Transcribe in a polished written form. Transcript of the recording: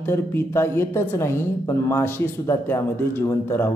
तर पिता येतच नाही, पण मासेसुद्धा त्यामध्ये जिवंत राहू.